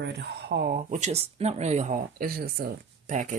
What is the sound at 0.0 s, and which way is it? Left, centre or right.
Speech, right.